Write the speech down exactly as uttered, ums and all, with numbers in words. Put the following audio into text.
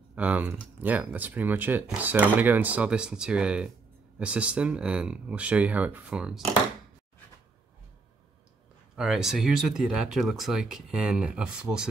Um, yeah, that's pretty much it. So I'm gonna go install this into a, a system and we'll show you how it performs. Alright, so here's what the adapter looks like in a full system.